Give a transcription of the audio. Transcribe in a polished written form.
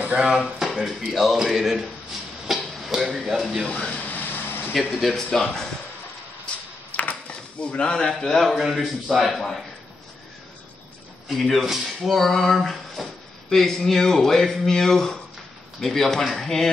The ground, maybe feet elevated, whatever you gotta do to get the dips done. Moving on after that, we're gonna do some side plank. You can do it from your forearm, facing you, away from you, maybe up on your hand.